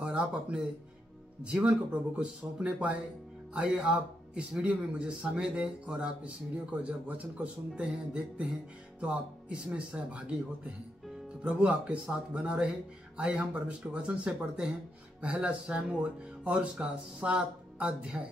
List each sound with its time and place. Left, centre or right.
0.0 s speech: centre
11.4 s speech: right